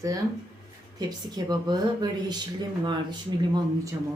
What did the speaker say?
Tepsi kebabı. Böyle yeşilliğim vardı. Şimdi limonlayacağım.